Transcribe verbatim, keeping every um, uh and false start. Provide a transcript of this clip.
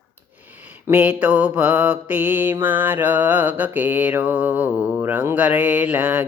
મેં તો ભક્તિ માર્ગ કેરો રંગ રે.